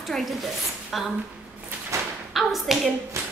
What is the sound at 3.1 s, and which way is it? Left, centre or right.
Tap, right.